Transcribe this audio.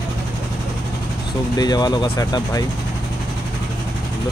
शुभ DJ वालों का setup भाई।